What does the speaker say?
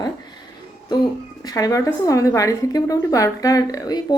তো 12:30 তো আমাদের বাড়ি থেকে মোটামুটি 12টার ওই।